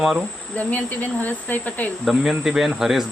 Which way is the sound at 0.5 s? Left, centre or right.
Left.